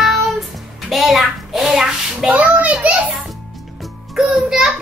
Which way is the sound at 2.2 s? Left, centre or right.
Right.